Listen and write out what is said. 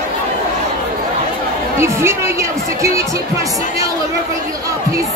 If you know you have security personnel wherever you are, please.